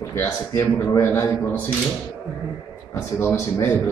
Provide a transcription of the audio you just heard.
Porque hace tiempo que no veo a nadie conocido, hace 2 meses y medio creo.